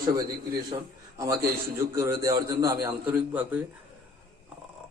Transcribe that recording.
Education আমাকে এই সুযোগ করে দেওয়ার জন্য আমি আন্তরিকভাবে।